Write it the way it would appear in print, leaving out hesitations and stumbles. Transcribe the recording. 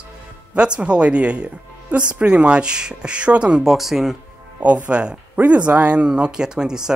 That's the whole idea here. This is pretty much a short unboxing of a redesigned Nokia 27.